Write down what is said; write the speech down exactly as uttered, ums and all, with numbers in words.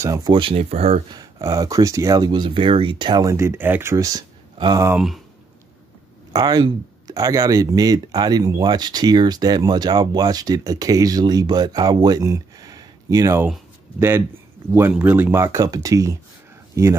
Unfortunate for her. Uh, Kirstie Alley was a very talented actress. Um, I I gotta admit, I didn't watch Cheers that much. I watched it occasionally, but I wasn't, you know, that wasn't really my cup of tea, you know.